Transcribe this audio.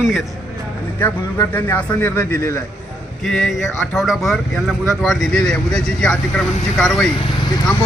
घेतलं आणि त्या भूमिकेवर त्यांनी असा निर्णय दिलेला आहे की एक आठवडाभर यांना मुदतवाढ दिलेली आहे. उद्याची जी अतिक्रमणाची कारवाई ती थांबव.